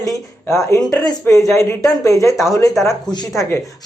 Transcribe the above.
Interest পেয়ে যায়, return পেয়ে যায়, তাহলেই তারা খুশি থাকে।